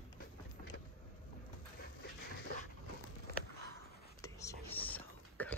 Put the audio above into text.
Wow, this is so